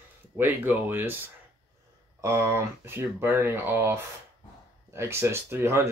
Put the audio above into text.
Weight goal is, if you're burning off excess 300.